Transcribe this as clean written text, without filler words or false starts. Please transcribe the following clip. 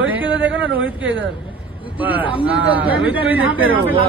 रोहित के इधर देखो ना, रोहित के इधर। हाँ, रोहित को ही देखते रहो।